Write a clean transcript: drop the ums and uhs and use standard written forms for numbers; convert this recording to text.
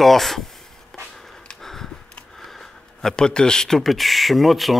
Off. I put this stupid schmutz on.